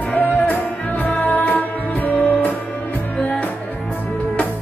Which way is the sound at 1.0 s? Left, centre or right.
Left.